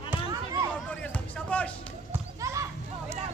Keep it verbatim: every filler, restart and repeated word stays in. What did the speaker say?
शाबाश।